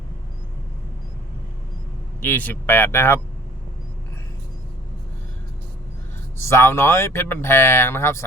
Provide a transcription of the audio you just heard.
28 นะครับ สาวน้อยเพชรบันแพงนะครับ